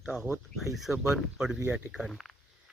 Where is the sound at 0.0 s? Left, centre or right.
Centre.